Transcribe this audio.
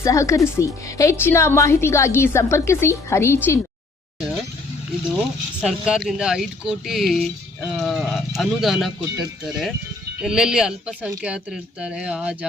ಸಹಕರಿಸಿ. ಹೆಚ್ಚಿನ ಮಾಹಿತಿಗಾಗಿ ಸಂಪರ್ಕಿಸಿ ಹರಿಚಿನ್. ಇದು ಸರ್ಕಾರದಿಂದ 5 ಕೋಟಿ ಅನುದಾನ ಕೊಟ್ಟಿರ್ತಾರೆ. ಎಲ್ಲೆಲ್ಲಿ ಅಲ್ಪಸಂಖ್ಯಾತರು ಇರ್ತಾರೆ ಆ.